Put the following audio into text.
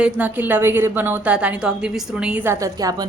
ना किल्ला वगैरे बनवतात आणि तो अगदी विसरूनही जातात की आपण.